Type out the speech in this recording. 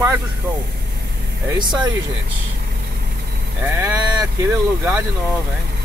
Mar do Show. É isso aí, gente. É aquele lugar de novo, hein?